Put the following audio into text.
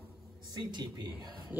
CTP.